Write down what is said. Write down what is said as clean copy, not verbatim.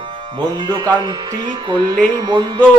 মন্দ কামটি করলেই মন্দ।